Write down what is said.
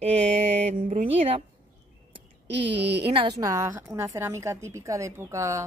Bruñida. Y nada, es una cerámica típica de época